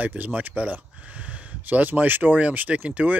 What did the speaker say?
Life is much better. So that's my story. I'm sticking to it.